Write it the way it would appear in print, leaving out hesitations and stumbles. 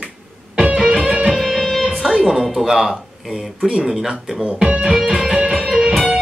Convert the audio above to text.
最後の音が、プリングになっても。